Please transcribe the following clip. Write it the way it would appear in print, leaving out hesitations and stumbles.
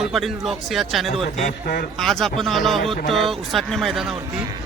Patil blogs या चॅनेलवरती. आज आपण आलो आहोत उसाटणे मैदानावरती.